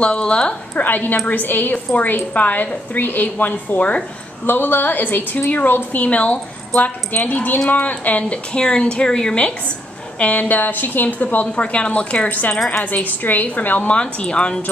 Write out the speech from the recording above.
Lola. Her ID number is A4853814. Lola is a 2-year-old female black Dandie Dinmont and Cairn Terrier mix, and she came to the Baldwin Park Animal Care Center as a stray from El Monte on